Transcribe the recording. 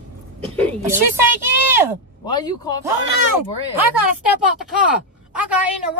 Yep. She said, yeah. Why you coughing under your breath? I gotta step out the car. I got in the